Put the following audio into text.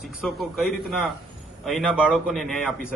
શિક્ષકો કઈ રીતના અહીંના બાળકોને ન્યાય આપી શકે?